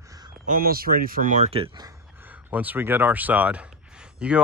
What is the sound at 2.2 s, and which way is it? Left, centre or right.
Speech, right.